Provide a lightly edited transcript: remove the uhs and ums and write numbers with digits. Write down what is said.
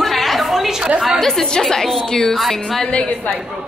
This is just an excuse. My leg is like broken.